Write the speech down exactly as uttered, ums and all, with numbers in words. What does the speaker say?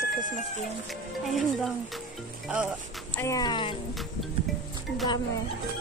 Christmas game. Ayan lang. Oh, ayan. Ang dami.